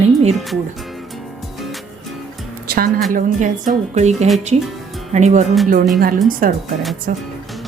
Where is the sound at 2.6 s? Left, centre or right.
Right.